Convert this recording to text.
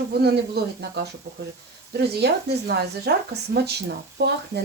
Щоб воно не було геть на кашу похоже. Друзі, я от не знаю, зажарка смачна, пахне.